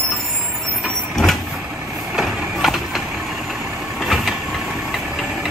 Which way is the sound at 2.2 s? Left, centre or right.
Centre.